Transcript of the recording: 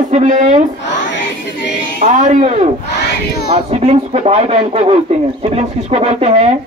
Siblings are you? हाँ, siblings को भाई बहन को बोलते हैं। सिबलिंग्स किसको बोलते हैं?